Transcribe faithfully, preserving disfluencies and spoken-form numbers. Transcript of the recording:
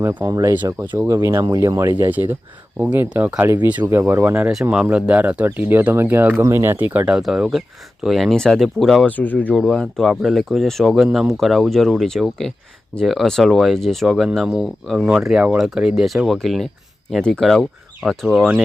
Form લઈ શકો છો, ઓકે, વિના મૂલ્યે મળી જાય છે તો. ઓકે, તો ખાલી વીસ રૂપિયા ભરવાના રહેશે. મામલતદાર અથવા ટીડીઓ, તમે ગમે ત્યાંથી કઢાવતા હોય, ઓકે. તો એની સાથે પુરાવા શું શું જોડવા? તો આપણે લખ્યું છે સોગંદનામું કરાવવું જરૂરી છે, ઓકે. જે અસલ હોય, જે સોગંદનામું નોટરી આવડે કરી દે છે વકીલને ત્યાંથી કરાવવું અથવા અને.